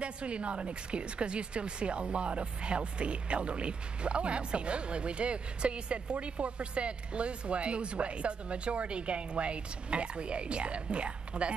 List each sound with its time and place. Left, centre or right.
0.0 s speech: right